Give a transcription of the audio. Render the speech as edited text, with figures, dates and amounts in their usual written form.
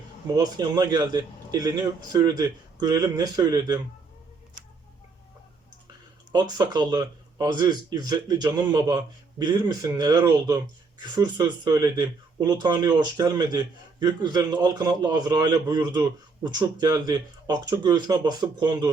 Babasının yanına geldi. Elini öpüp söyledi. Görelim ne söyledim. Aksakallı, aziz, izzetli canım baba, bilir misin neler oldu? Küfür söz söyledim. Ulu Tanrı'ya hoş gelmedi. Gök üzerinde al kanatlı Azrail'e buyurdu. Uçup geldi. Akça göğsüme basıp kondu.